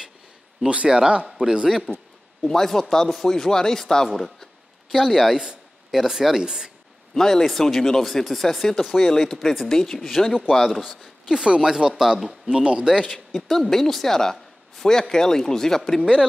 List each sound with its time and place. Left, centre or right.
0.8 s a man's voice: centre
2.4 s a woman's voice: centre
6.4 s speech: centre
7.2 s a woman's voice: centre
10.7 s speech: centre
12.4 s speech: right
13.3 s a woman's voice: centre
16.0 s speech: centre